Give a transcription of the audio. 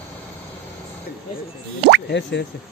Yes, yes.